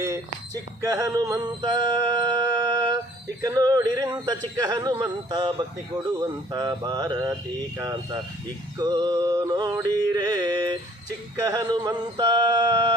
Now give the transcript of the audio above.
ಚಿಕ್ಕ ಹನುಮಂತ, ಇಕ್ಕ ನೋಡಿರಿಂತ ಚಿಕ್ಕ ಹನುಮಂತ, ಭಕ್ತಿ ಕೊಡುವಂತ ಭಾರತಿ ಕಾಂತ, ಇಕ್ಕೋ ನೋಡಿರೇ ಚಿಕ್ಕ ಹನುಮಂತ.